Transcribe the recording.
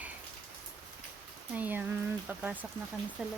Ayan, papasok na kami sa loob.